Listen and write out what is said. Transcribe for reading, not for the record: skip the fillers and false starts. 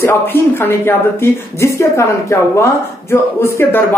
अफीम खाने की आदत थी, जिसके कारण क्या हुआ, जो उसके दरबार।